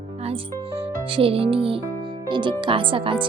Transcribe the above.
কাজ সেরে নিয়ে এই যে কাচাকাচি।